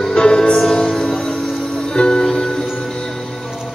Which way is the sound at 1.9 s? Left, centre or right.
Left.